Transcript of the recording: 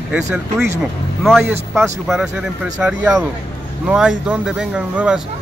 Es el turismo. No hay espacio para hacer empresariado, no hay donde vengan nuevas.